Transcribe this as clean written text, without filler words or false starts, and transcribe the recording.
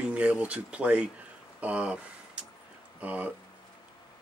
Being able to play.